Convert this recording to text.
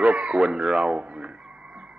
รบกวนเรา